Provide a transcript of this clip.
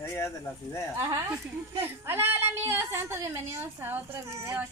Ella es de las ideas. Ajá. Hola, hola amigos, sean todos bienvenidos a otro video.